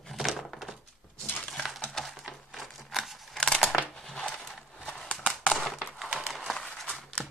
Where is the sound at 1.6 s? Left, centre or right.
Centre.